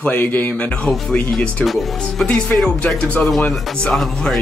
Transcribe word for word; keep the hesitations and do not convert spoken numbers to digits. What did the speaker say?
Play a game and hopefully he gets two goals. But these fatal objectives are the ones I'm worried.